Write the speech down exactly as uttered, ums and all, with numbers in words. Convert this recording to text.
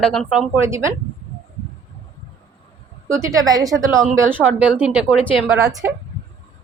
Confirm করে দিবেন। প্রতিটা ব্যাগের সাথে long bell, short bell, তিনটে করে চেম্বার আছে।